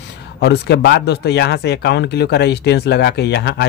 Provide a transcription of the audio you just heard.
और उसके बाद दोस्तों यहाँ से 51 किलो का रेजिस्टेंस लगा के यहाँ।